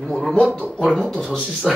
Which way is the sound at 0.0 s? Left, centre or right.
Centre.